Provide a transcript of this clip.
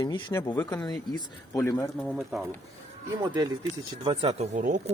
Приміщення, бо виконаний із полімерного металу. І модель 2020 року.